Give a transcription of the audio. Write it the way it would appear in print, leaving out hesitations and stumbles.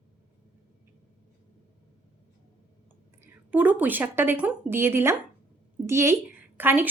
পুরো পুঁইশাকটা দেখুন দিয়ে দিলাম। দিয়েই খানিক